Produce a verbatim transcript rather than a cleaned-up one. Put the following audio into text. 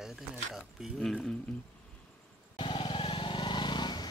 Ừ, ừ, ừ.